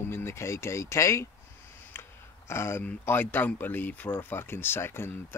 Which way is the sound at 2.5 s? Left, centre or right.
Left.